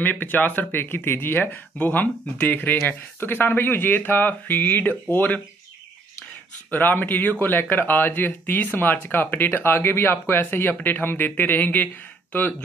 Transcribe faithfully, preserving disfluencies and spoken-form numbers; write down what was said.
में पचास रुपए की तेजी है वो हम देख रहे हैं। तो किसान भाइयों ये था फीड और रॉ मटेरियल को लेकर आज तीस मार्च का अपडेट। आगे भी आपको ऐसे ही अपडेट हम देते रहेंगे। तो।